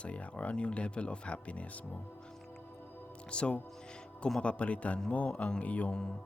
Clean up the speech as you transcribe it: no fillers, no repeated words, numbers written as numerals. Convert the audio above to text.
Saya or ano yung level of happiness mo. So, kung mapapalitan mo ang iyong